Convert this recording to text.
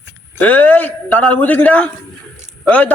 এই দাদার বুঝে কিরা? এই।